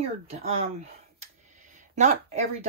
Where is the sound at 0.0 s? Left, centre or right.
Right.